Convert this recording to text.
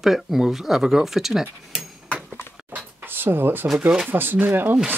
It and we'll have a go at fitting it. So let's have a go at fastening it on.